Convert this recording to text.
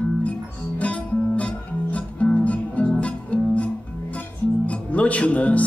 Ночь у нас.